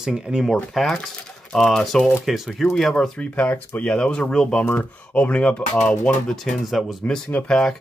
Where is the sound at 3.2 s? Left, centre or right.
Left.